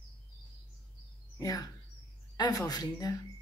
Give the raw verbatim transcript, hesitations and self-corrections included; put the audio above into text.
Ja, en van vrienden.